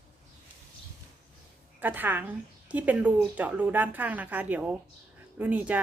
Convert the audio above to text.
กระถางที่เป็นรูเจาะรูด้านข้างนะคะ เดี๋ยว ลุนีจะ